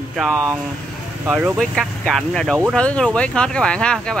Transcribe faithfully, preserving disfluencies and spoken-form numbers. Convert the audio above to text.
Tròn, rồi Rubik cắt cạnh, là đủ thứ Rubik hết các bạn ha. Các bạn.